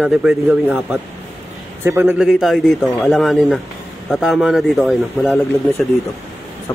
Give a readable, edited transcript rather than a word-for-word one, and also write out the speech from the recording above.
Natin pwedeng gawing apat. Kasi pag naglagay tayo dito, alanganin na. Tatama na dito, ayun, malalaglag na siya dito. Sa